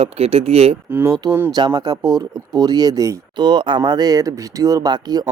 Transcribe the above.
কেটে দিয়ে নতুন জামা কাপড় পরিয়ে দেই। তো আমাদের ভিডিওর বাকি।